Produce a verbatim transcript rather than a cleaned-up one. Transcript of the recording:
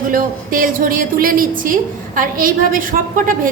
এগুলো তেল ঝরিয়ে তুলে নিচ্ছি। আর এইভাবে সবকটা ভেজে।